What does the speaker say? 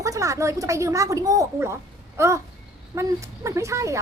โคตรฉลาดเลยกูจะไปยืมร่างคนที่โง่กว่ากูเหรอ เออ มันไม่ใช่อ่ะ